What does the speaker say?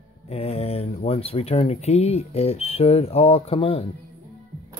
And once we turn the key, it should all come on.